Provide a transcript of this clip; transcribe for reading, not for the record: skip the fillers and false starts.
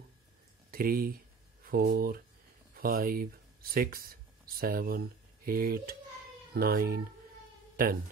3 4 5 6 7 8 9 10.